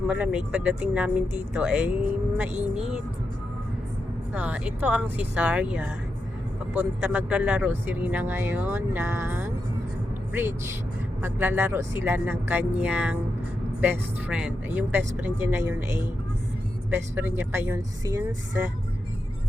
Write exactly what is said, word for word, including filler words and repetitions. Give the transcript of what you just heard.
Malamig. Pagdating namin dito ay mainit. So, ito ang Caesarea. Papunta, maglalaro si Rina ngayon ng bridge. Maglalaro sila ng kanyang best friend. Yung best friend niya na yun ay best friend niya pa yun since.